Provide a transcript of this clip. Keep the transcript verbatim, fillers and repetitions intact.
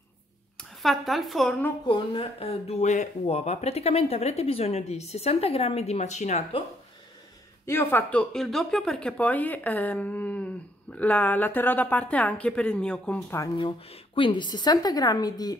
fatta al forno con eh, due uova. Praticamente avrete bisogno di sessanta grammi di macinato. Io ho fatto il doppio perché poi ehm, la, la terrò da parte anche per il mio compagno. Quindi sessanta grammi di